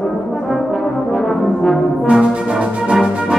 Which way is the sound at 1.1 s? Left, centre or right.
Centre.